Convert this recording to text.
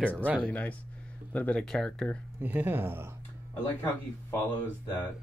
It's really nice. A little bit of character. Yeah. I like how he follows that.